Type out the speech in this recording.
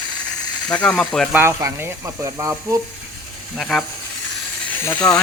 แล้วก็มาเปิดวาล์วฝั่งนี้มาเปิดวาล์วปุ๊บ นะครับ แล้วก็